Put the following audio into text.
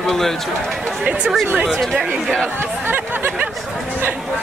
Religion. It's a religion. There you go.